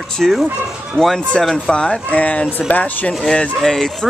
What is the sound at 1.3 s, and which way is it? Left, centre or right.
Speech, centre.